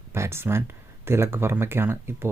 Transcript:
Batsman Tilak വർമ്മയ്ക്കാണ് ഇപ്പോൾ.